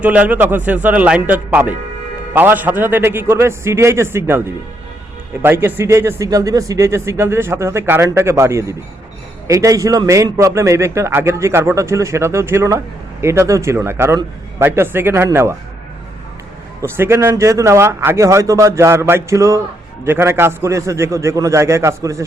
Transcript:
চলে আসবে, তখন সেন্সরের লাইনটা পাবে। পাওয়ার সাথে সাথে এটা কী করবে, সিডিআইতে সিগন্যাল দিবে। এই বাইকের সিডিআইতে সিগন্যাল দিবে, সিডিআইতে সিগন্যাল দিলে সাথে সাথে কারেন্টটাকে বাড়িয়ে দিবে। এইটাই ছিল মেইন প্রবলেম এই বাইকটার। আগের যে কার্বোটা ছিল সেটাতেও ছিল না, এটাতেও ছিল না, কারণ বাইকটা সেকেন্ড হ্যান্ড নেওয়া। তো সেকেন্ড হ্যান্ড যেহেতু নেওয়া, আগে হয়তো বা যার বাইক ছিল যেখানে কাজ করেছে, যে কোনো জায়গায় কাজ করেছে।